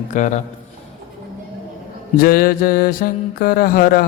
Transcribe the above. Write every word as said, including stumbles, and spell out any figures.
Shankara Jaya Jaya Shankara Hara.